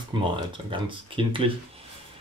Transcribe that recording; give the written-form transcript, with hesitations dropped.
Mal, also ganz kindlich.